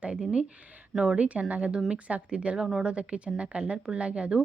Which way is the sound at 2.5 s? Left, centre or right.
Centre.